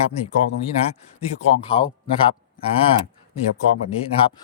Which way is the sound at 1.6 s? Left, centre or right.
Centre.